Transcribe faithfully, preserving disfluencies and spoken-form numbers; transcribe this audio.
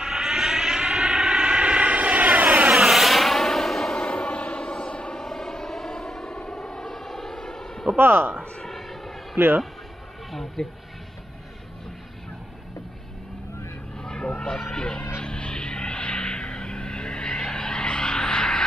Low pass. Clear? Ah, clear. Low pass clear.